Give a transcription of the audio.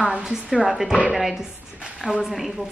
Just throughout the day that I wasn't able